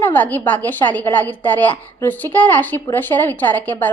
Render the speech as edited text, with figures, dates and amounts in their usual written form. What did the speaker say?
ಭಾಗ್ಯಶಾಲಿಗಳಾಗಿರ್ತಾರೆ. ವೃಶ್ಚಿಕ ರಾಶಿ ಪುರುಷರ ವಿಚಾರಕ್ಕೆ.